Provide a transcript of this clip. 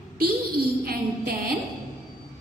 TEN 10.